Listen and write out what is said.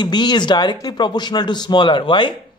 B is directly proportional to small r. Why?